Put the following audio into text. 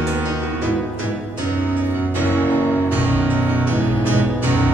(no speech)